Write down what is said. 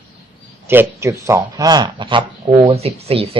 7.25 นะครับ คูณ 14 เซ